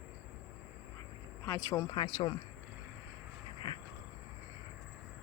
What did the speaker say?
พาชมพาชม นะคะ